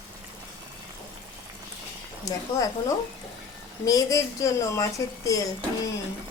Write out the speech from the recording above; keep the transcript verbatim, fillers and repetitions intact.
দেখো এখনো মেয়েদের জন্য মাছের তেল। হুম।